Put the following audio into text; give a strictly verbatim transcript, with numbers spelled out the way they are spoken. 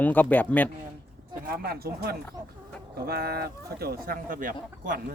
งกับแบบเม็ด แม่นไปถามบ้านสมพร ก็ว่าเขาเจ้าสั่งแต่แบบก้อน.